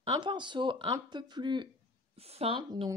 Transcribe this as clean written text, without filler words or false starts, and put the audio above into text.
Un pinceau un peu plus fin, donc.